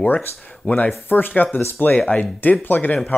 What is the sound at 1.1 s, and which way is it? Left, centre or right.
Speech, left.